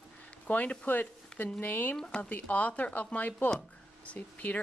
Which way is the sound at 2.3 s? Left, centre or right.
Left.